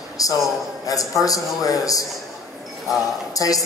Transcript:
So, as a person who has tasted